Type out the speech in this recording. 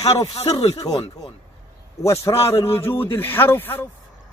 والحرف سر الكون واسرار الوجود، الحرف.